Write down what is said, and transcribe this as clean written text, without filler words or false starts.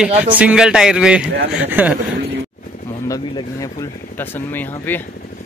Single tyre में। मोहंदा भी लगे हैं फुल टसन में यहाँ पे।